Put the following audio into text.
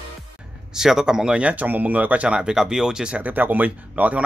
Xin chào tất cả mọi người nhé, chào mừng mọi người quay trở lại với cả video chia sẻ tiếp theo của mình. Đó, thì hôm